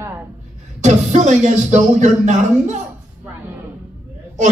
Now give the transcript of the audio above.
To feeling as though you're not enough. Right. Or